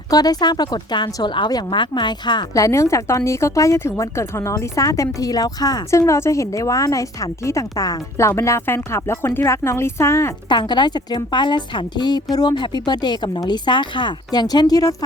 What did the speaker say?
ก็ได้สร้างปรากฏการณ์โซลเอาอย่างมากมายค่ะ และเนื่องจากตอนนี้ก็ใกล้จะถึงวันเกิดของน้องลิซ่าเต็มทีแล้วค่ะ ซึ่งเราจะเห็นได้ว่าในสถานที่ต่างๆ เหล่าบรรดาแฟนคลับและคนที่รักน้องลิซ่าต่างก็ได้จัดเตรียมป้ายและสถานที่เพื่อร่วม Happy Birthday กับน้องลิซ่าค่ะ อย่างเช่นที่รถไฟ